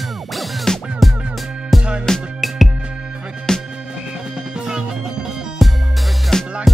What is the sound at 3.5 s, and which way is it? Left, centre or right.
Music, centre.